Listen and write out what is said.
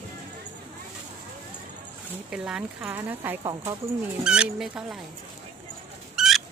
นี่เป็นร้านค้านะขายของเขาเพิ่งมีไม่เท่าไหร่